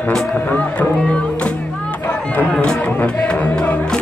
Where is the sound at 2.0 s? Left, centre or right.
Left.